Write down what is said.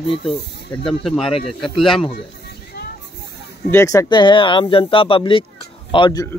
तो एकदम से मारे गए, कत्लेआम हो गए। देख सकते हैं आम जनता, पब्लिक और।